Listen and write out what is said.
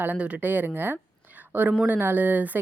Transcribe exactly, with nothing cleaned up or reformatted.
கலந்து விட்டுட்டே இருங்க. ஒரு மூணு நாலு.